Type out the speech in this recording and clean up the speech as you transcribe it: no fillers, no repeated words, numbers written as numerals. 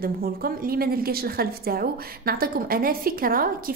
نخدمه لكم، اللي ما نلقاش الخلف تاعو نعطيكم أنا فكرة. كيف.